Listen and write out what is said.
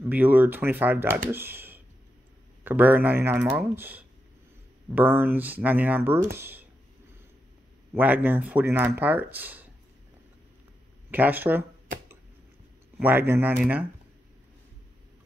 Buehler 25 Dodgers. Cabrera 99 Marlins. Burnes 99 Brewers. Wagner 49 Pirates. Castro. Wagner 99.